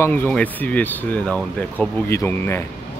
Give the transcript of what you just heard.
방송 SBS에 나온대. 거북이 동네.